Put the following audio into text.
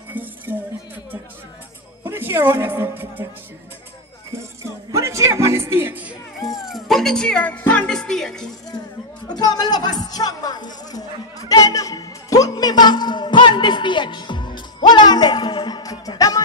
Put the chair on there. Put the chair on the stage. Put the chair on the stage. Because I love a strong man. Then put me back on the stage. Hold on there. That man.